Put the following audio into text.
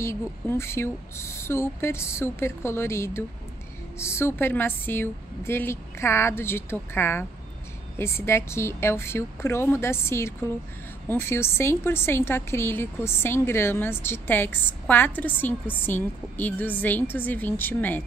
Um fio super, super colorido, super macio, delicado de tocar. Esse daqui é o fio cromo da Círculo, um fio 100% acrílico, 100 gramas, de Tex 455 e 220 metros.